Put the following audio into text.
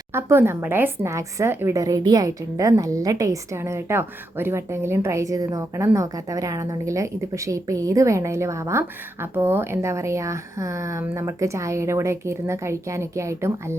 അപ്പോൾ നമ്മുടെ സ്നാക്സ് ഇവിടെ റെഡി ആയിട്ടുണ്ട്. നല്ല ടേസ്റ്റാണ് കേട്ടോ. ഒരു വട്ടമെങ്കിലും ട്രൈ ചെയ്ത് നോക്കണം. നോക്കാത്തവരാണെന്നുണ്ടെങ്കിൽ ഇതിപ്പോൾ ഷേപ്പ് ഏത് വേണേലും ആവാം. അപ്പോൾ എന്താ പറയുക, നമുക്ക് ചായയുടെ കൂടെയൊക്കെ ഇരുന്ന് കഴിക്കാനൊക്കെ ആയിട്ടും.